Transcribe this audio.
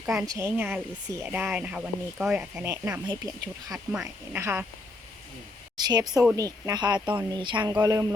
การใช้งานหรือเสียได้นะคะ วันนี้ก็อยากจะแนะนำให้เปลี่ยนชุดคลัตช์ใหม่นะคะ เชฟโซนิกนะคะ ตอนนี้ช่างก็เริ่ม